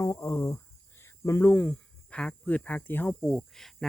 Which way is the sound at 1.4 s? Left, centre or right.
Left.